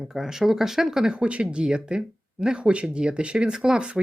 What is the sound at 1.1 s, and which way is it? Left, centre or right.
Speech, right.